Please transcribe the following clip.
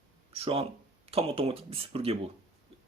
Şu an tam otomatik bir süpürge bu.